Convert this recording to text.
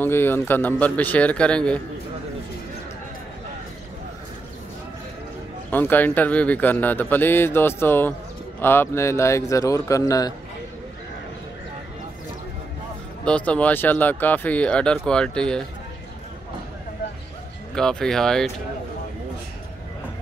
होंगी, उनका नंबर भी शेयर करेंगे, उनका इंटरव्यू भी करना है। तो प्लीज़ दोस्तों आपने लाइक ज़रूर करना है। दोस्तों माशाल्लाह काफ़ी अडर क्वालिटी है, काफ़ी हाइट।